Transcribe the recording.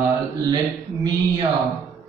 Let me.